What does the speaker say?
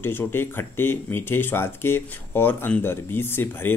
छोटे खट्टे मीठे स्वाद के और अंदर बीज से भरे।